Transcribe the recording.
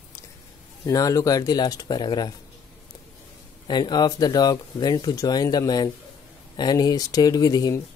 Now look at the last paragraph. And off the dog went to join the man, and he stayed with him.